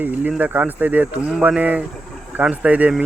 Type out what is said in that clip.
ಇಲ್ಲಿಂದ ಕಾಣಿಸ್ತಾ ಇದೆ, ತುಂಬಾನೇ ಕಾಣಿಸ್ತಾ ಇದೆ.